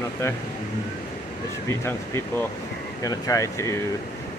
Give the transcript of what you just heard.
Up there. There should be tons of people gonna try to